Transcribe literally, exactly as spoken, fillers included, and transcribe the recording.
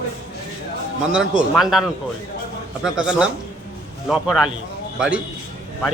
Mandaran pole. Mandaran pole. আপনার কাকার নাম? নফর আলী। বাড়ি? বাড়ি।